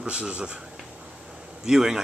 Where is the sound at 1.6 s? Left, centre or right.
Centre.